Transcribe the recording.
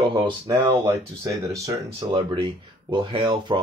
Hosts now like to say that a certain celebrity will hail from.